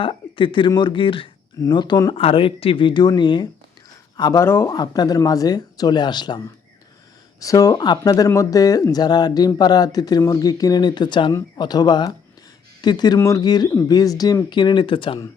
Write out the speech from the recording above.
তিতির মুরগির নতুন আরও একটি ভিডিও নিয়ে আবারও আপনাদের মাঝে চলে আসলাম। সো আপনাদের মধ্যে যারা ডিম পাড়া তিতির মুরগি কিনে নিতে চান অথবা তিতির মুরগির বীজ ডিম কিনে নিতে চান,